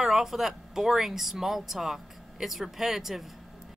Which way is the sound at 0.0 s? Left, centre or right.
Centre.